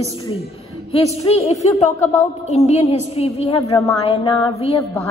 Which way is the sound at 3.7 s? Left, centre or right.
Centre.